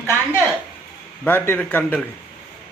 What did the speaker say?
கண்டு. பேட்டரி இருக்கு, கரண்ட் இருக்கு.